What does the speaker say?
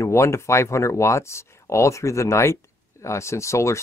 1 to 500 watts all through the night, since solar